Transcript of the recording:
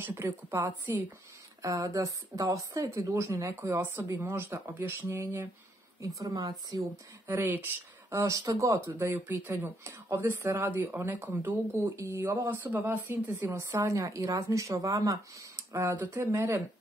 Preokupaciji da ostajete dužni nekoj osobi možda objašnjenje, informaciju, reč, šta god da je u pitanju. Ovde se radi o nekom dugu i ova osoba vas intenzivno sanja i razmišlja o vama do te mere.